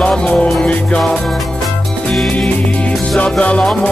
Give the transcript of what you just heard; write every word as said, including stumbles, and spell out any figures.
Monica, Isabella.